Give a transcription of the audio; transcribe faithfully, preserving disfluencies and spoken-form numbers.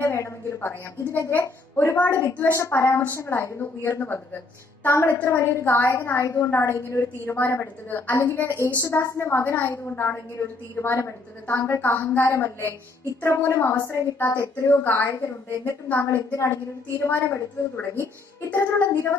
വേണമെങ്കിൽ പറയാം. ഇതിനെതിരെ ഒരുപാട് വിദ്വേഷ പരാമർശങ്ങളായിരുന്നു ഉയർന്നു വന്നത്. താങ്കൾ ഇത്ര വലിയൊരു ഗായകനായതുകൊണ്ടാണ് ഇങ്ങനെ ഒരു തീരുമാനമെടുത്തത്, അല്ലെങ്കിൽ യേശുദാസിന്റെ മകനായതുകൊണ്ടാണ് ഇങ്ങനെ ഒരു തീരുമാനമെടുത്തത്, താങ്കൾക്ക് അഹങ്കാരമല്ലേ, ഇത്ര പോലും അവസരം കിട്ടാത്ത എത്രയോ ഗായകരുണ്ട്, എന്നിട്ടും താങ്കൾ എന്തിനാണ് ഇങ്ങനെ ഒരു തീരുമാനമെടുത്തത് തുടങ്ങി ഇത്തരത്തിലുള്ള നിരവധി.